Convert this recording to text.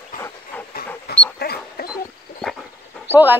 Voran.